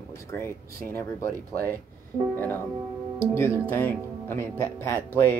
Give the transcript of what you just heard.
Was great seeing everybody play and do their thing. I mean, Pat played.